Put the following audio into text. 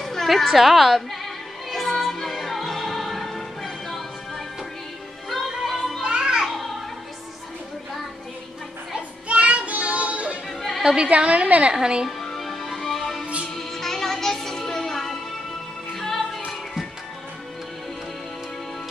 Good job. This is Mulan. This is Mulan. Daddy. He'll be down in a minute, honey. I know this is Mulan.